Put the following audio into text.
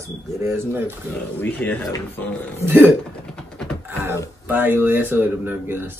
Some good ass Nerf guns. We here having fun. I buy your ass over them Nerf guns.